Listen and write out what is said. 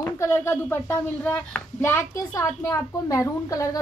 Colour का दुपट्टा मिल रहा है, ब्लैक के साथ में आपको मैरून कलर का।